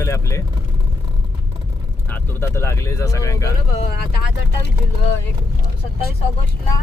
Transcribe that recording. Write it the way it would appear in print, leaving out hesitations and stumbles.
आपले आतुरता तर लागली सगळ्यांका. बरोबर. आता आज 28 जुलै, 27 ऑगस्टला.